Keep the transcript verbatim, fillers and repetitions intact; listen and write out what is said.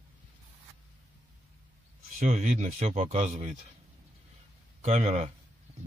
Все видно, все показывает. Камера.